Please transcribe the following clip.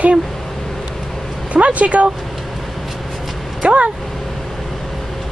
Come on, Chico. Come on.